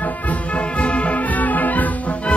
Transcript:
(no speech)